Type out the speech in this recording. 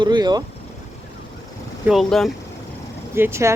Duruyor. Yoldan geçer.